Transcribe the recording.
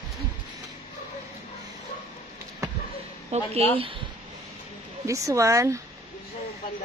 Okay. This one.